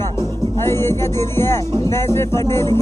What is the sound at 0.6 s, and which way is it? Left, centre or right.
Speech, centre.